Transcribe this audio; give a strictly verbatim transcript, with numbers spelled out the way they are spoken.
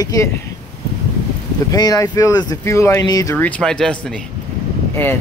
It. The pain I feel is the fuel I need to reach my destiny. And